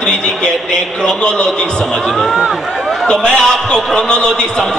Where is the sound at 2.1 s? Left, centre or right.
Centre.